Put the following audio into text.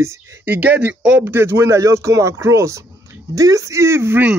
E get the update wey I just come across this evening.